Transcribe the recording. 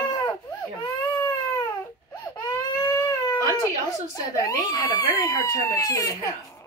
Yeah. Auntie also said that Nate had a very hard time at 2.5.